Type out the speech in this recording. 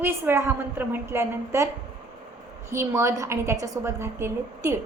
21 वेळा हा मंत्र म्हटल्यानंतर ही मध आणि त्याच्यासोबत घातलेले तीळ.